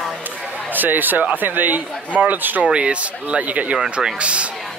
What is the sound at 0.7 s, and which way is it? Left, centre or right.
Speech, right.